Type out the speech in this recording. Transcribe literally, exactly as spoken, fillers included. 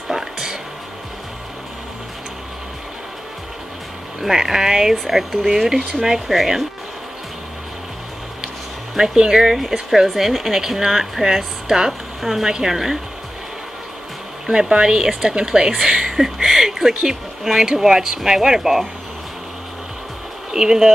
Spot. My eyes are glued to my aquarium. My finger is frozen and I cannot press stop on my camera. My body is stuck in place because I keep wanting to watch my water ball. Even though